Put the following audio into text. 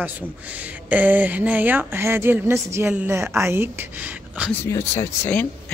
راسهم. هنايا هذه البنات ديال ايك 599.